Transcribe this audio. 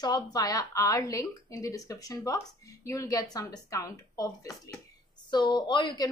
Shop via our link in the description box, you will get some discount, obviously. So, or you can